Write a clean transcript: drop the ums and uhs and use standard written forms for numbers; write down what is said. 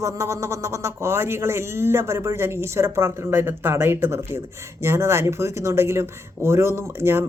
വന്ന വന്ന വന്ന വന്ന കാര്യങ്ങളെല്ലാം വരുമ്പോഴും ഞാൻ ഈശ്വര പ്രാർത്ഥന കൊണ്ട് അതിനെ തടയിട്ട് നിർത്തിയത്. ഞാനത് അനുഭവിക്കുന്നുണ്ടെങ്കിലും ഓരോന്നും ഞാൻ.